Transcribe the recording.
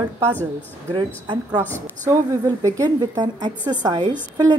Puzzles, grids and crosswords. So we will begin with an exercise. Fill